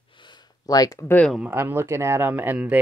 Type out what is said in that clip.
Like, boom, I'm looking at them and